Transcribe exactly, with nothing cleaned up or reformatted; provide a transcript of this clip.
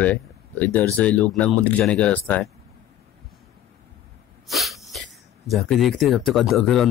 है। इधर से लोकनाथ मंदिर जाने का रास्ता है, जाके देखते हैं जब तक अगर।